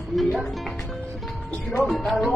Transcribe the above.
Gì á, khi đó người ta lo.